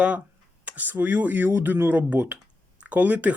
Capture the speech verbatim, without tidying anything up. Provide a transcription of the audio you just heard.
Свою іудину роботу. Коли ти